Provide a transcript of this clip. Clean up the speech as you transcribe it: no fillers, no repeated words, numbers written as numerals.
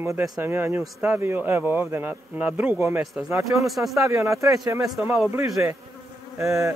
Gde sam ja nju stavio, evo ovde na drugo mesto. Znači onu sam stavio na treće mesto, malo bliže.